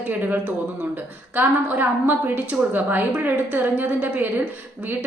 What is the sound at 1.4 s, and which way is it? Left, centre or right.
A woman's voice, right.